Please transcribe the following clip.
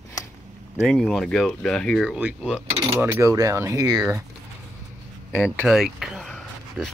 Then you want to go down here. We want to go down here and take this.